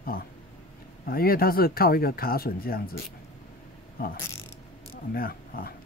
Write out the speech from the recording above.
啊，因为它是靠一个卡榫这样子，啊，有没有啊？